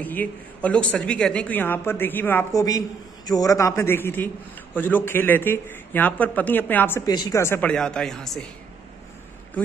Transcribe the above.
देखिए, और लोग सच भी कहते हैं कि यहाँ पर देखिए, मैं आपको अभी जो औरत आपने देखी थी और जो लोग खेल रहे थे, यहाँ पर पत्नी अपने आप से पेशी का असर पड़ जाता है यहाँ से, क्योंकि।